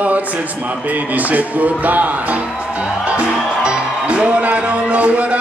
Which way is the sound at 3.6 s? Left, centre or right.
Right.